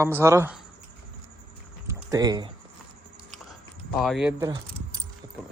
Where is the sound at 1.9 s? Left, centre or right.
Centre.